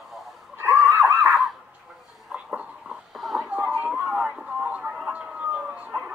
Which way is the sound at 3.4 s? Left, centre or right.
Right.